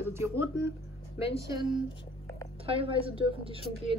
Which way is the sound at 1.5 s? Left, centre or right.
Centre.